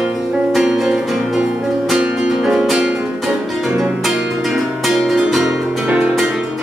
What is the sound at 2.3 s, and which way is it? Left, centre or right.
Music, centre.